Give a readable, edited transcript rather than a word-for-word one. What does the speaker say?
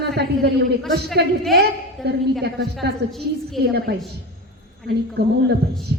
साठी जर एवढे कष्ट घेतले तर मी त्या कष्टाचं चीज केलं पाहिजे आणि कमवलं पाहिजे.